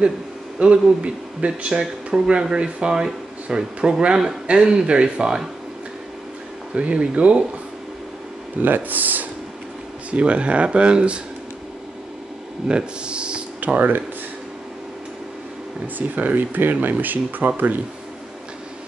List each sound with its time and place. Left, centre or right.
0.6 s speech: right
1.8 s speech: centre
6.7 s speech: right
8.5 s speech: right
10.1 s speech: right
12.6 s speech: right
13.7 s speech: right
16.0 s speech: right
16.3 s speech: right